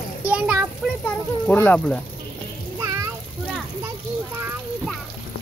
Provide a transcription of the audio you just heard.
ஏன்டா அப்புல தர? குடல ஆப்புல.